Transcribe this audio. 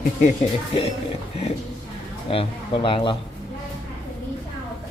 อ่ะ คนวางเหรอ